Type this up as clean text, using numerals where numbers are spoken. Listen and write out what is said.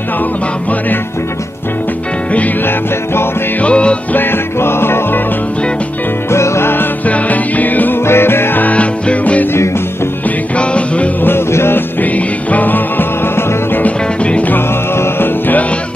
All of my money. He laughed and called me old Santa Claus. Well, I'm telling you, baby, I'm through with you. Because, well, just because. Because, just.